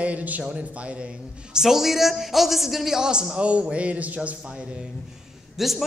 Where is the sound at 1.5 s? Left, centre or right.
Centre; by 4.4 s right.